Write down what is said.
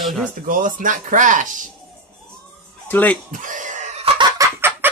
Here's the goal, let's not crash. Too late.